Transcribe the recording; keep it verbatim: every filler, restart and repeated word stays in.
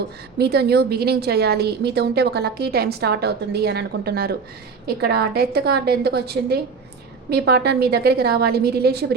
మీతో new beginning చేయాలి, మీతో ఉంటే ఒక lucky time start అవుతుంది అని అనుకుంటున్నారు. ఇక్కడ డెత్ కార్డ్ ఎందుకు వచ్చింది? మీ పార్ట్నర్ మీ దగ్గరికి రావాలి, మీ రిలేషన్షిప్.